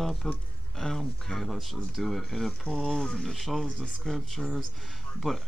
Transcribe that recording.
Up, okay, let's just do it. And it pulls and it shows the scriptures. But